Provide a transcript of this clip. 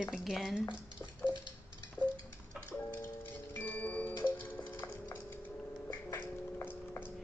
Again.